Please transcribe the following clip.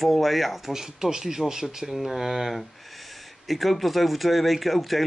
Geval, ja, het was fantastisch was het. En ik hoop dat over 2 weken ook de hele